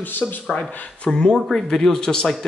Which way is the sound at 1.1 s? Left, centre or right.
Centre.